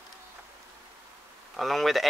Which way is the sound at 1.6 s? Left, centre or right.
Centre.